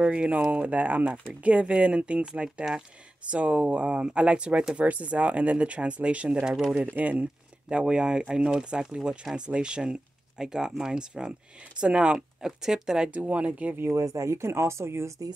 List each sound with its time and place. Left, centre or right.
0.0 s speech: right
4.7 s speech: right
6.4 s speech: centre
6.8 s speech: right
7.7 s speech: right
12.4 s speech: centre
13.1 s speech: right
14.5 s speech: right